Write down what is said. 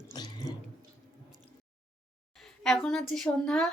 এখন হচ্ছে সন্ধ্যা।